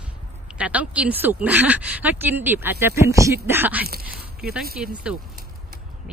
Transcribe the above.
แต่ต้องกินสุกนะ ถ้ากินดิบอาจจะเป็นพิษได้ คือต้องกินสุก